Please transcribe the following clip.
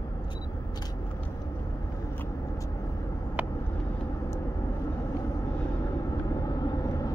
(no speech)